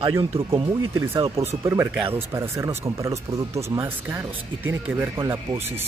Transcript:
Hay un truco muy utilizado por supermercados para hacernos comprar los productos más caros y tiene que ver con la posición.